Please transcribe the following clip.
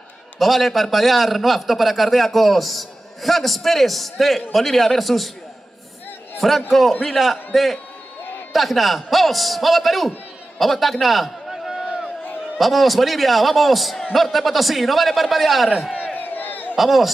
No vale parpadear, no apto para cardíacos. Hans Pérez de Bolivia versus Franco Vila de Tacna. Vamos, vamos Perú. Vamos Tacna. Vamos Bolivia, vamos Norte Potosí. No vale parpadear. Vamos.